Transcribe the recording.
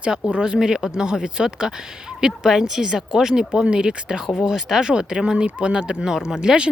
У розмірі 1% від пенсії за кожний повний рік страхового стажу, отриманий понад норму. Для жінок.